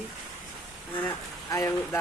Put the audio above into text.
അങ്ങനെ അയവ്.